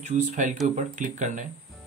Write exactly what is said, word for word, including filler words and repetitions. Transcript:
Choose file के ऊपर click करना है।